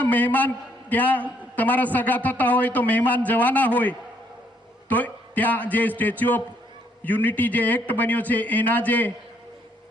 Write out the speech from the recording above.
મહેમાન ત્યાં તમારા સગા થતા હોય તો મહેમાન જવાના હોય તો ત્યાં જે statue of unity જે એક્ટ બન્યો છે એના જે.